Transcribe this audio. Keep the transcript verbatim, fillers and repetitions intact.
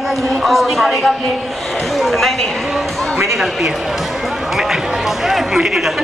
ये कुछ नहीं करेगा ब्लेड। नहीं नहीं, मेरी गलती है, मे, मेरी गलती।